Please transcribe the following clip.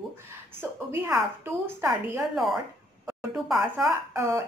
So we have to study a lot to pass our